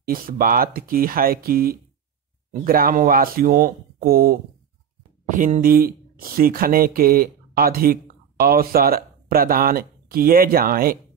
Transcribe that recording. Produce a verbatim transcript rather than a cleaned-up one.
इस बात की है कि ग्रामवासियों को हिंदी सीखने के अधिक अवसर प्रदान किए जाएं।